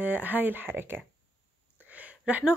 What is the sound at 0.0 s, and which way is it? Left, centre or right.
A woman's voice, right.